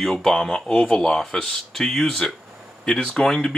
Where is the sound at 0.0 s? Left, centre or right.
Centre.